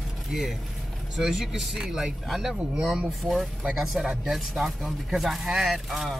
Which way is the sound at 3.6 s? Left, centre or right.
Centre.